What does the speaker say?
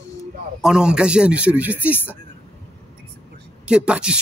On a engagé un huissier de justice qui est parti.